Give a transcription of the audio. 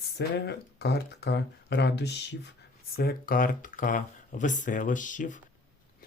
Це картка радощів, це картка веселощів.